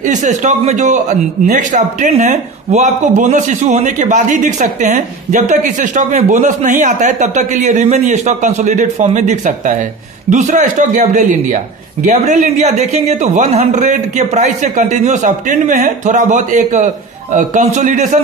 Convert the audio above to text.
इस स्टॉक में जो नेक्स्ट अपट्रेंड है वो आपको बोनस इशू होने के बाद ही दिख सकते हैं। जब तक इस स्टॉक में बोनस नहीं आता है तब तक के लिए रिमेन ये stock consolidate form में दिख सकता है। दूसरा stock Gabriel India. Gabriel India देखेंगे तो 100 के प्राइस से कंटिन्यूअस अपट्रेंड में है, थोड़ा बहुत एक कंसोलिडेशन।